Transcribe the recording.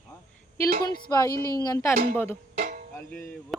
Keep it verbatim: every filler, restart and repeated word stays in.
ಇಲ್ಲಿ ಕುಣ್ಸ್ ಬಾ, ಇಲ್ಲಿ ಹಿಂಗಂತ ಅನ್ಬೋದು. ಅಲ್ಲಿ.